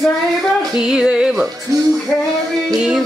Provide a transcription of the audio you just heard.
Able. He's able to carry. He's